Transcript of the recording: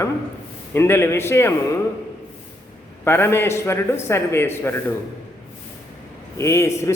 ఇందులో విషయము పరమేశ్వరుడు సర్వేశ్వరుడు. ఈ.